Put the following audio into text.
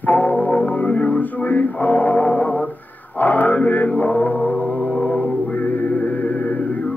Call you sweetheart, I'm in love with you.